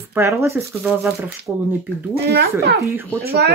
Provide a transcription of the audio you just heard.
Вперлася, сказала, завтра в школу не піду, і все, і ти їй хоч що.